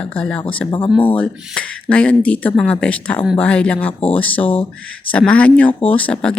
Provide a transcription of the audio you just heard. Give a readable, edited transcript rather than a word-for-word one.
Gala ako sa mga mall. Ngayon dito, mga besh, taong bahay lang ako. So, samahan niyo ako sa pag